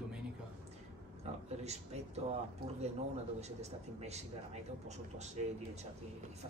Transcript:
Domenica. No, rispetto a Pordenone, dove siete stati messi veramente un po' sotto assedio in certi